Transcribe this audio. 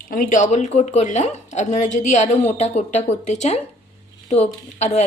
আমি double coat করলাম, আপনারা যদি আরও মোটা কোটটা করতে চান তো আরও।